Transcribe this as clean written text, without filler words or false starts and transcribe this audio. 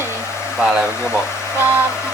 ปลาอะไรเมื่อกี้บอก ปลา